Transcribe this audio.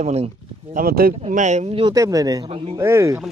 บางหนึ่งถ้ามันถึกแม่มันอยู่เต็มเลยนี่เออ